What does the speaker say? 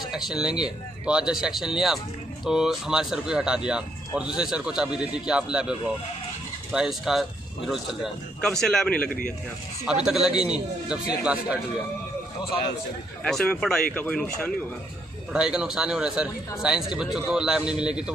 Action लेंगे, तो आज जैसे एक्शन लिया तो हमारे सर को ही हटा दिया और दूसरे सर को चाबी दे दी कि आप लैब लगवाओ। तो इसका विरोध चल रहा है। कब से लैब नहीं लग रही थी आप? अभी तक लगी नहीं, जब से क्लास स्टार्ट हुई है। ऐसे में पढ़ाई का कोई नुकसान नहीं होगा? पढ़ाई का नुकसान ही हो रहा है सर, साइंस के बच्चों को लैब नहीं मिलेगी तो।